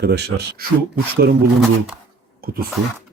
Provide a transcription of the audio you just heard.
Arkadaşlar, şu uçların bulunduğu kutusu.